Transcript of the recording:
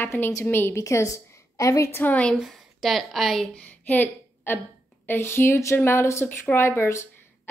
Happening to me, because every time that I hit a huge amount of subscribers,